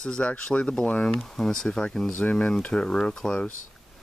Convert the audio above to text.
This is actually the bloom. Let me see if I can zoom into it real close.